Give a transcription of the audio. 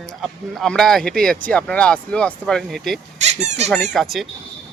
আমরা হেঁটে যাচ্ছি, আপনারা আসলেও আসতে পারেন হেঁটে, একটুখানি কাছে।